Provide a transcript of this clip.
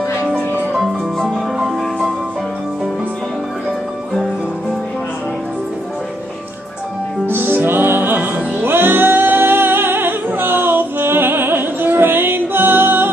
Somewhere over the rainbow.